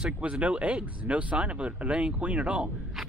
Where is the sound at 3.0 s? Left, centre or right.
Centre.